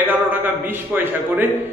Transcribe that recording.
11 টাকা 20 পয়সা করে।